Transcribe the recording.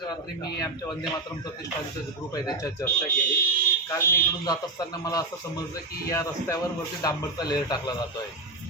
रात्री मी आमच्या वंदे मातरम प्रतिष्ठानचा ग्रुप आहे त्याच्यात चर्चा केली. काल मी इकडून जात असताना मला असं समजलं की या रस्त्यावर वरती डांबरचा लेअर टाकला जातो आहे.